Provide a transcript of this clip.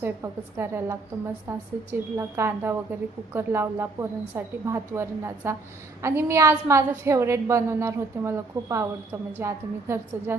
स्वयंपाकच करायला लागतो. मस्त असं चिरला कांदा वगैरे, कुकर लावला पोरांसाठी भात वरणाचा. आणि मी आज माझं फेवरेट बनवणार होते, मला खूप आवडतं. म्हणजे आता मी घरचं जास्त.